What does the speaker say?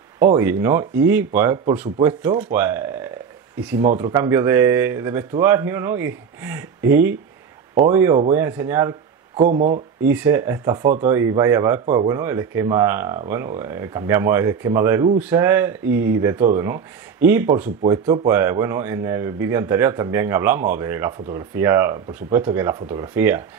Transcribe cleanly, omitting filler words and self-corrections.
hoy, ¿no? Y pues por supuesto, pues hicimos otro cambio de vestuario, ¿no? Y hoy os voy a enseñar cómo hice esta foto y vais a ver, pues bueno, el esquema, bueno, cambiamos el esquema de luces y de todo, ¿no? Y por supuesto, pues bueno, en el vídeo anterior también hablamos de la fotografía, por supuesto que la fotografía.